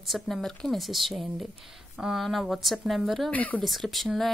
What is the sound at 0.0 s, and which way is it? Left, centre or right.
A woman's voice, centre.